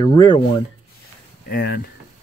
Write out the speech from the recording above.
The rear one, and